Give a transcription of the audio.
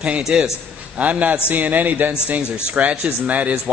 Paint is. I'm not seeing any dents, stings, or scratches, and that is